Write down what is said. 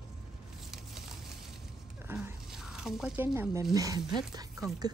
Không có trái nào mềm mềm hết, còn cứng.